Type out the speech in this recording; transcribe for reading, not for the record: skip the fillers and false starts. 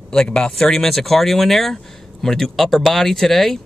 Like about 30 minutes of cardio in there. I'm going to do upper body today.